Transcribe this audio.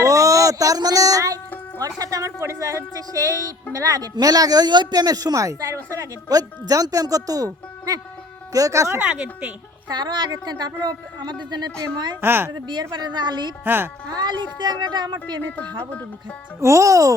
ও তার মানে ভাই, ওর সাথে আমার পরিচয় হচ্ছে সেই মেলা আগে, মেলা আগে, ওই প্রেমের সময়, 4 বছর আগে। ওই যেমন প্রেম করতো। হ্যাঁ। কে কাজ ওর আগের তে। তারও আগের থেকে, তারপরে আমাদের জন্য প্রেম হয়। হ্যাঁ। তারপরে বিয়ের পরে যে আলিফ, হ্যাঁ। আলিফ চ্যাংড়াটা আমার প্রেমে তো হাবুডুবু খাচ্ছে। ও।